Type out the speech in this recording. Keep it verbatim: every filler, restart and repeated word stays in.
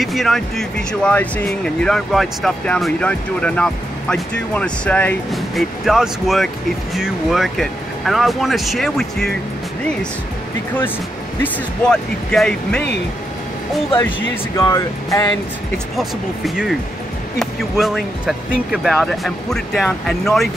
If you don't do visualizing and you don't write stuff down or you don't do it enough, I do want to say it does work if you work it. And I want to share with you this because this is what it gave me all those years ago, and it's possible for you if you're willing to think about it and put it down and not even